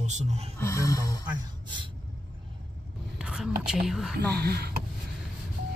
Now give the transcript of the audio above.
Nó không chế nó.